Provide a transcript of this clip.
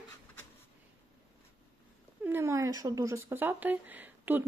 Немає що дуже сказати. Тут.